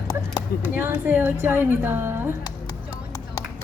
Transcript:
안녕하세요, 찌아입니다.